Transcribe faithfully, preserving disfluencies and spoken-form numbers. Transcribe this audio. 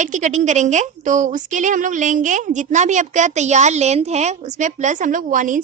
की कटिंग करेंगे तो उसके लिए हम लोग लेंगे जितना भी आपका तैयार लेंथ है उसमें प्लस हम लोग वन इंच।